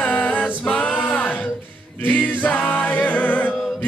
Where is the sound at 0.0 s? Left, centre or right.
Left.